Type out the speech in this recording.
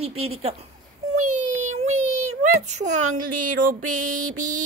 Baby go, wee, wee, what's wrong, little baby?